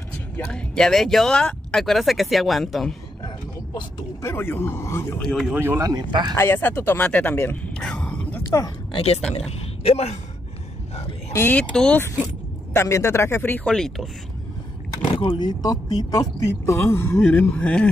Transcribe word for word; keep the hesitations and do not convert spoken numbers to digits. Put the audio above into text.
Ya ves, yo, acuérdate que sí aguanto. Ah, no, pues tú, pero yo no, yo, yo, yo, yo, la neta. Allá está tu tomate también. ¿Dónde está? Aquí está, mira. Emma. A ver. Y tú también te traje frijolitos. Frijolitos, titos, titos. Miren.